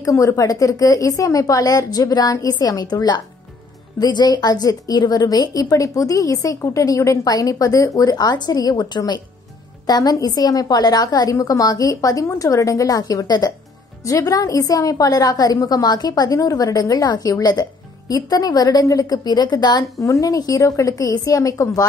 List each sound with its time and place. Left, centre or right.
0.0 s a woman's voice: left
9.8 s a woman's voice: left
20.0 s a woman's voice: left